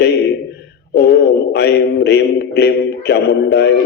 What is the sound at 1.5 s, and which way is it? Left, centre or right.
Mantra, left.